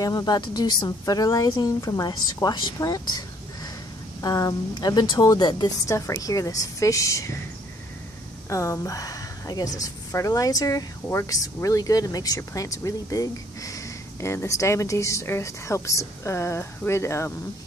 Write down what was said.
I'm about to do some fertilizing for my squash plant. I've been told that this stuff right here, this fish, I guess it's fertilizer, works really good and makes your plants really big. And this diamondaceous earth helps rid